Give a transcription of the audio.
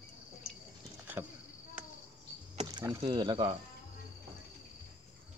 ครับ น้ำมันพืชแล้วก็